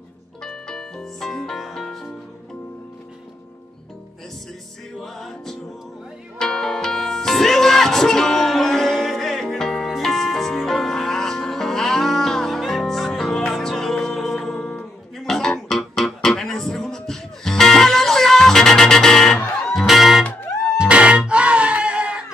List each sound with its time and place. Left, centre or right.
0.4 s music: centre
5.0 s music: centre
20.7 s music: centre